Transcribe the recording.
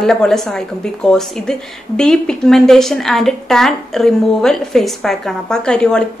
നല്ലപോലെ സഹായിക്കും. Because ഇത് depigmentation and tan removal face pack ആണ്. അപ്പോൾ ആ കരിവാളിപ്പ്